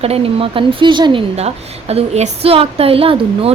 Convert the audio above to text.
ಕಡೆ ನಿಮ್ಮ ಕನ್ಫ್ಯೂಷನಿಂದ ಅದು ಎಸ್ಸು ಆಗ್ತಾ ಇಲ್ಲ, ಅದು ನೋ.